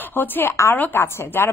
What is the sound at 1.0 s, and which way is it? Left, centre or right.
Speech, left.